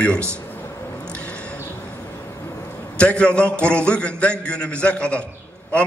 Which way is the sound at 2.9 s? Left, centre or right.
Centre.